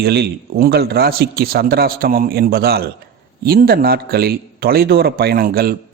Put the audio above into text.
உங்கள் ராசிக்கு சந்திராஷ்டமம் என்பதால் இந்த நாட்களில் தொலைதூர பயணங்கள்,